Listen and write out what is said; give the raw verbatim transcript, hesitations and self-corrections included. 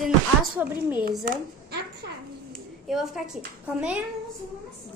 A sobremesa. A carne. Eu vou ficar aqui comendo.